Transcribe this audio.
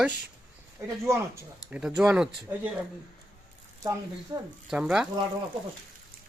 এটা জোয়ান হচ্ছে। এটা জোয়ান হচ্ছে। এই যে চাম দেখছেন? চামড়া গোলা টোলা কত।